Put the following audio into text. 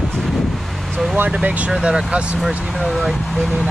So we wanted to make sure that our customers, even though they may